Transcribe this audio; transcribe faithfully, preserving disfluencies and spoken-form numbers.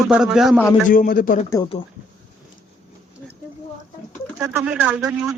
परत द्या, मग आम्ही जिओमध्ये परत ठेवतो. सर, तुम्ही घालतो न्यूज.